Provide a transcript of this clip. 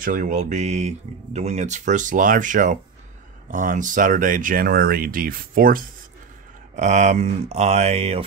Actually will be doing its first live show on Saturday, January the 4th. I, of